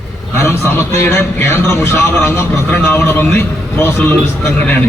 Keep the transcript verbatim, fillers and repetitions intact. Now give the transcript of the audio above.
കാരണം സമസ്തയുടെ കേന്ദ്ര മുഷാവറ അംഗം പ്രസിഡന്റ് ആവണമെന്ന് ക്രോസുള്ള ഒരു സംഘടനയാണ്.